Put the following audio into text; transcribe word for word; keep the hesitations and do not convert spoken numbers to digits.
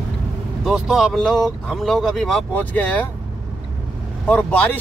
दोस्तों अब लोग हम लोग अभी वहाँ पहुँच गए हैं और बारिश।